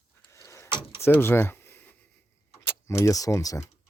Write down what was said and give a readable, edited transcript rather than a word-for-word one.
Це вже моє сонце.